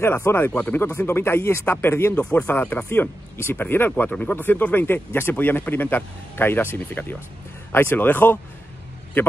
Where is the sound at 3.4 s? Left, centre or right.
Left.